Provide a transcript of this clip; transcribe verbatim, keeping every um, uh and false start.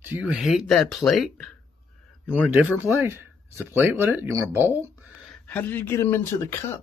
Do you hate that plate? You want a different plate? Is the plate with it? You want a bowl? How did you get him into the cup?